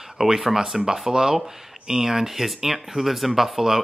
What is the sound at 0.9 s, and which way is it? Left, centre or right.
Speech, centre.